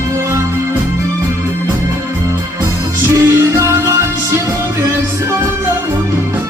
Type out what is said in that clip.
지나간 세월에 서러운.